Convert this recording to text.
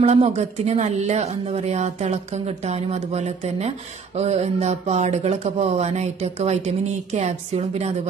നമ്മളെ മുഖത്തിന് നല്ല എന്താ പറയുക തിളക്കം കിട്ടാനും അതുപോലെ തന്നെ എന്താ പാടുകളൊക്കെ പോവാനായിട്ടൊക്കെ വൈറ്റമിൻ ഇ ക്യാപ്സ്യൂളും പിന്നെ അതുപോലെ.